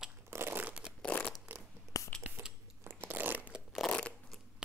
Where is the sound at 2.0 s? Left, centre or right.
Left.